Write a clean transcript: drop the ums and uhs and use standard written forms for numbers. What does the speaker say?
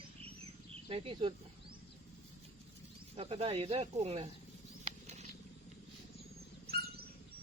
ในที่สุด เราก็ได้อยู่เด้อกุ้งนะ